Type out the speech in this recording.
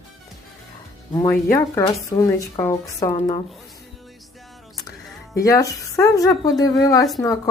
Моя красунечка Оксана. Я ж все вже подивилась на.